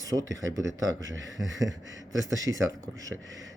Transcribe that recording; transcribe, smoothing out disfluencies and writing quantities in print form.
Сотий, хай буде так вже. 360, коротше.